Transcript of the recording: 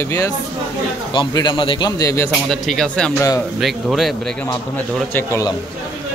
ABS complete আমরা দেখলাম যে এবিএস আমাদের ঠিক আছে। আমরা ব্রেক ধরে, ব্রেকের মাধ্যমে ধরে চেক করলাম।